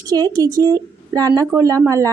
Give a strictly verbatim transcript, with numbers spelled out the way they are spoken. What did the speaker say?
আজকে কী কী রান্না করলাম আর।